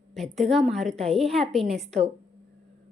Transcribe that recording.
పెద్దగా మారుతాయి హ్యాపీనెస్తో.